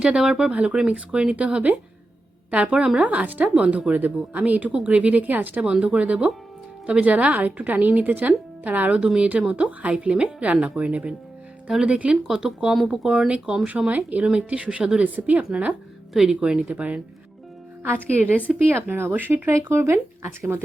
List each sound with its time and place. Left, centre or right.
0.0 s speech: centre
3.0 s speech: right
9.0 s speech: centre
16.1 s speech: centre; by 20.6 s right